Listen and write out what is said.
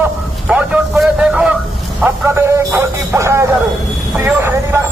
বর্জন করে দেখুন, আপনাদের এই ক্ষতি পোষায় যাবে। প্রিয় ফেনীবাসী।